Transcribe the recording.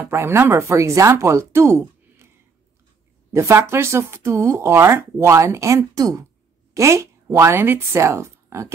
Prime number. For example, 2. The factors of 2 are 1 and 2. Okay? 1 and itself.